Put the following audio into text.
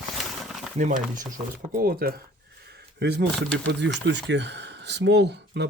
Немає більше що розпаковувати. Візьму собі по дві штучки смол на.